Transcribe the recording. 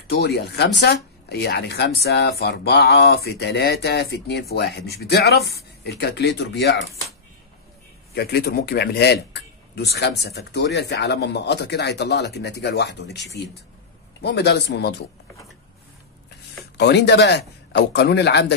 Factorial 5 يعني 5 في 4 في 3 في 2 في 1. مش بتعرف؟ ال calculator بيعرف. ال calculator ممكن يعملها لك. دوس 5 factorial في علامة منقطه كده هيطلع لك النتيجة لوحده، مالكش فيه انت. المهم ده اسمه المضروب. القوانين ده بقى أو القانون العام ده.